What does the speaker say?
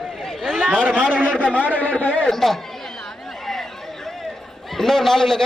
மாடு மாடு உள்ள இருப்ப, மாடு உள்ள இருப்ப. இன்னொரு 4 கிலோ.